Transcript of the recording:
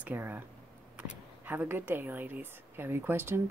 Mascara. Have a good day, ladies. If you have any questions,